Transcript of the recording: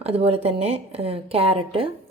അതുപോലെ തന്നെ ക്യാരറ്റ്.